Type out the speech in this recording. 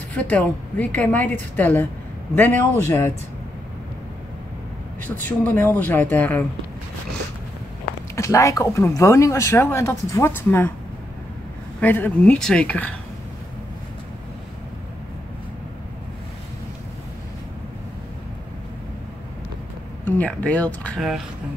Vertel, wie kan mij dit vertellen? Den Helder Zuid. Station Den Helder Zuid daar ook. Het lijkt op een woning of zo en dat het wordt, maar ik weet het ook niet zeker. Ja, beeld graag.